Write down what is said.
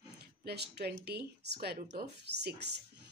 plus 20 square root of 6.